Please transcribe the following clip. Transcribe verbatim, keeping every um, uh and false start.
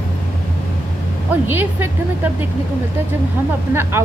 और ये इफेक्ट हमें तब देखने को मिलता है जब हम अपना।